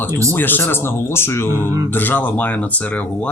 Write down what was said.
Тому я ще раз наголошую, держава має на це реагувати.